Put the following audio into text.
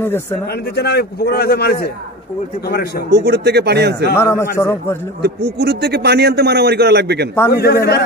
দিচ্ছে না, পুকুরের থেকে পানি আনছে, মারামারি চরম করছিল। তো পুকুরের থেকে পানি আনতে মারামারি করা লাগবে কেন? পানি দেবে না।